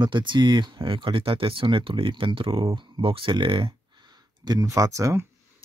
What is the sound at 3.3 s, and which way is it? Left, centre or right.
Speech, right.